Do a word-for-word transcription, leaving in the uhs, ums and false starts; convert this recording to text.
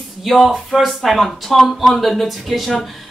Your first time and turn on the notification.